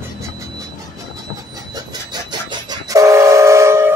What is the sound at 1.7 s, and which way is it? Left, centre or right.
Train, centre.